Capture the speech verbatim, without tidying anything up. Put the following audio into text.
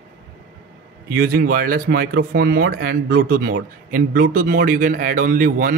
Using wireless microphone mode and Bluetooth mode. In Bluetooth mode you can add only one.